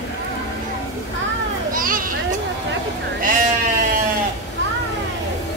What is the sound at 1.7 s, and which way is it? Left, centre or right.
Children playing, right.